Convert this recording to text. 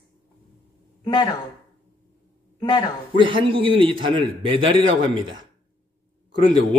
Medal, medal. 우리 한국인은 이 단어를 메달이라고 합니다. 그런데.